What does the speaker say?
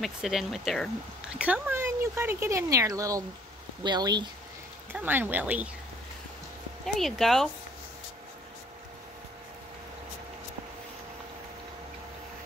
Mix it in with their... Come on, you gotta get in there, little Willy. Come on, Willy. There you go.